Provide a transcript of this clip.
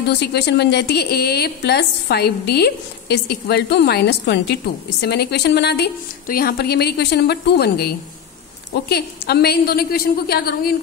दूसरी इक्वेशन बन जाती है a plus 5d is equal to -22। इससे मैंने इक्वेशन बना दी, तो यहाँ पर ये मेरी इक्वेशन नंबर 2 बन गई। ओके, अब मैं इन दोनों इक्वेशन को क्या करूंगी, इनको